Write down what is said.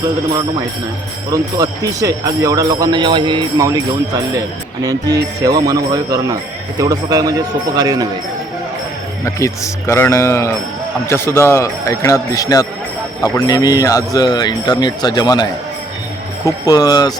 तरी मला वाटतं माहीत नाही, परंतु अतिशय आज एवढ्या लोकांना जेव्हा ही माऊली घेऊन चालले आहे आणि यांची सेवा मनोभावे करणं हे तेवढंसं काय म्हणजे सोपं कार्य नव्हे. नक्कीच, कारण आमच्यासुद्धा ऐकण्यात दिसण्यात आपण नेहमी आज इंटरनेटचा जमाना आहे, खूप.